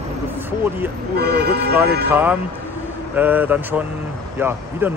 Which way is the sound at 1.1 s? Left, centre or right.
Right.